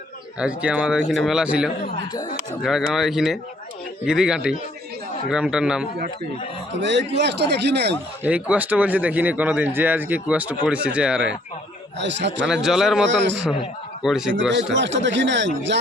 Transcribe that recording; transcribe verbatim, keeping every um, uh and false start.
আজকে আমাদের এখানে মেলা ছিল ঝাড়গ্রামের এখানে গিদিঘাটি গ্রামটার নাম। তবে এই কুয়াশটা দেখি নাই। এই কুয়াশটা বলছে দেখিনি কোনোদিন, যে আজকে কুয়াশটা পড়েছে যে আরে মানে জলের মতন পড়েছে কুয়াশটা। এই কুয়াশটা দেখি নাই। যা।